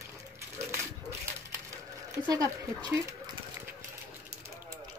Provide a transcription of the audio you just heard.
It's like a picture.